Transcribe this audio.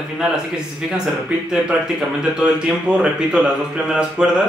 Final, así que si se fijan se repite prácticamente todo el tiempo. Repito las dos primeras cuerdas.